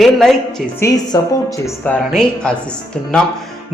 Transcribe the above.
Like చేసి support చేస్తారని ఆశిస్తున్నాం.